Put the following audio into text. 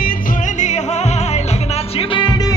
जुळली हाय, लग्नाची बेडी.